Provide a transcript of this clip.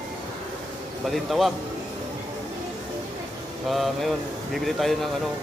Balintawak. Ngayon, bibili tayo ng ano,